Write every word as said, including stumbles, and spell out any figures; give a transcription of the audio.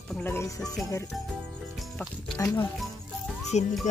Panglagay sa sigar, pak, ano, sinigang.